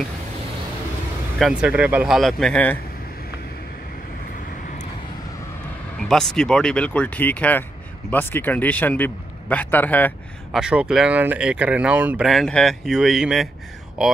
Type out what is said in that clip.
Considerable हालत में है। बस की बॉडी बिल्कुल ठीक है, बस की कंडीशन भी बेहतर है। अशोक लेलैंड एक रिनाउंड ब्रांड है UAE में और।